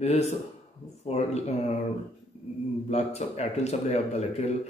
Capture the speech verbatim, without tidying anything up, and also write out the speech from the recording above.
This is for uh, blood arterial supply of the lateral.